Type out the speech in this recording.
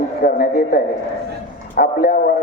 करण्यात येत आहे. आपल्या.